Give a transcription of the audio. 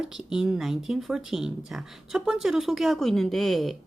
In 1914. 자, 첫 번째로 소개하고 있는데.